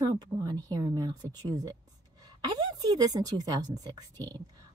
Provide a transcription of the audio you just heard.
Trump won here in Massachusetts. I didn't see this in 2016.